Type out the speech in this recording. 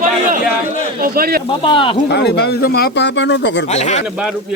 બાપા. 2250 માં આપા આપા નતો કરતો. 12 રૂપિયા.